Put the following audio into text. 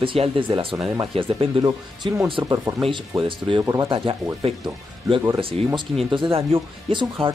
Especial desde la zona de magias de péndulo si un monstruo Performage fue destruido por batalla o efecto. Luego recibimos 500 de daño y es un hard.